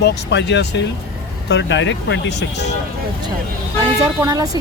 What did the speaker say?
Box पाहिजे असेल तर डायरेक्ट 26. अच्छा, आणि जर कोणाला